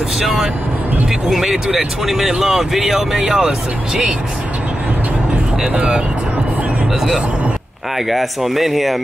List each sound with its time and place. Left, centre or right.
0.2 s speech: centre
5.7 s speech: right
8.1 s speech: centre